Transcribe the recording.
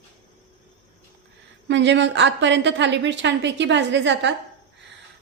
म्हणजे मग आतपर्यंत थालीपीठ छानपैकी भाजले जातात.